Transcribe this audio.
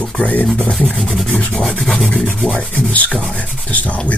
Put grey in, but I think I'm going to use white because I'm going to use white in the sky to start with.